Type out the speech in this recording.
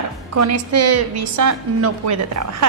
Con este visa no puede trabajar.